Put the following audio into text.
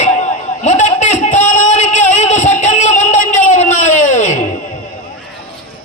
మొదటి స్థానానికి 5 సెకండ్లు ముందంజలో ఉన్నాయి.